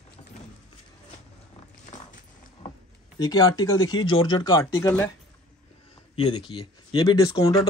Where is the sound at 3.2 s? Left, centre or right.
Centre.